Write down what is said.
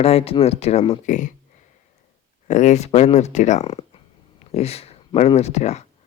ഇവിടെ ആയിട്ട് നിർത്തിടാം നമുക്ക്. ഗൈസ്, ഇവിടെ നിർത്തിടാം. ഗൈസ്, ഇവിടെ നിർത്തിടാം.